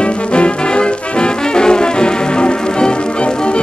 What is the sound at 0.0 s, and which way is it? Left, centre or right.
Music, left.